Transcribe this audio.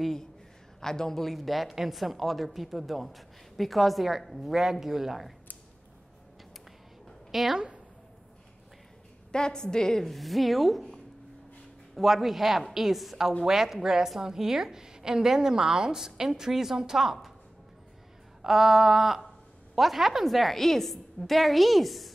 I don't believe that, and some other people don't, because they are regular. And that's the view. What we have is a wet grassland here, and then the mounds and trees on top. What happens there is